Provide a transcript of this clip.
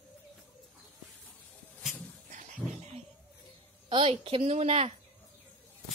ओइ खेबनो मोना।